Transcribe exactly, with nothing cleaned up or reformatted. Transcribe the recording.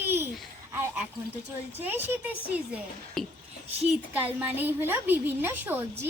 আর এখন তো চলছে শীতের সিজন। শীতকাল মানেই হলো বিভিন্ন সবজি।